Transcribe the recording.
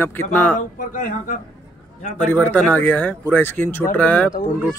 अब कितना परिवर्तन आ गया है, पूरा स्किन छूट रहा है, पूर्ण रूप।